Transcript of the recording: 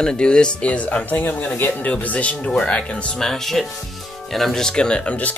Gonna do this is I'm thinking I'm gonna get into a position to where I can smash it, and I'm just gonna